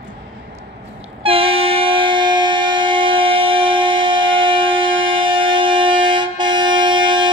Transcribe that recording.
(no speech)